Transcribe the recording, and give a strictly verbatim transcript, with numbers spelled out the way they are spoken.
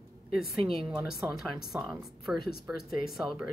Is singing one of Sondheim's songs for his birthday celebration.